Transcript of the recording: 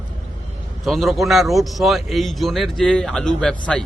Chandrakona road সহ এই জোনের যে আলু ব্যবসায়ী।